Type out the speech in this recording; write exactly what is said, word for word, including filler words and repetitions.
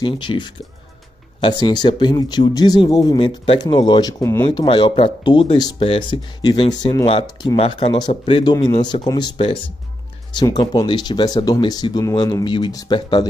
Científica. A ciência permitiu o desenvolvimento tecnológico muito maior para toda a espécie e vem sendo um ato que marca a nossa predominância como espécie. Se um camponês tivesse adormecido no ano mil e despertado